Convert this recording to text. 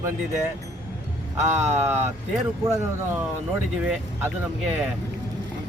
ಬಂದಿದೆ. ಆ ತೇರು ಕೂಡ ನಾವು ನೋಡಿದ್ದೀವಿ. ಅದು ನಮಗೆ.